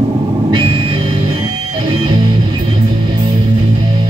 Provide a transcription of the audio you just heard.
(no speech)